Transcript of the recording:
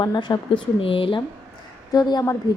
বান্না সব কিছু নিয়ে এলাম। যদি আমার।